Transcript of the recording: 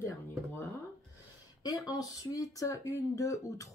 Dernier mois. Et ensuite, une, deux ou trois.